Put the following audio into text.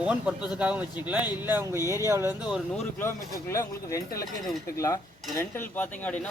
Own பர்பஸுக்காகவும் வச்சுக்கலாம். இல்லை உங்கள் ஏரியாவிலேருந்து ஒரு 100 கிலோமீட்டருக்குள்ளே உங்களுக்கு ரெண்டலுக்கு இதை விட்டுக்கலாம். ரெண்டல் பார்த்தீங்க அப்படின்னா.